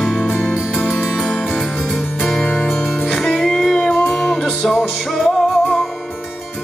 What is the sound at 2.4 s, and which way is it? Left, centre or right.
Music, left.